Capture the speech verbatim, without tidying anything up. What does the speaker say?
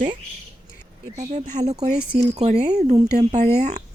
এভাবে ভালো করে সিল করে রুম টেম্পারে।